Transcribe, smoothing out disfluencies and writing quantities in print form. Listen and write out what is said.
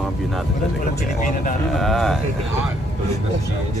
Mga view natin sa likod. Ayan. Tulog na si.